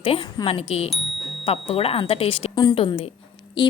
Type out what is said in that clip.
మనకి పప్పు కూడా అంత టేస్టీ ఉంటుంది. ఈ.